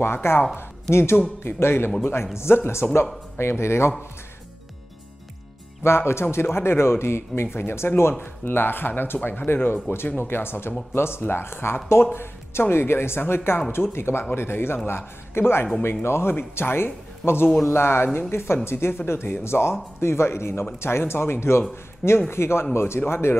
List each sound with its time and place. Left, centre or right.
0.0 s speech: left
5.9 s speech: left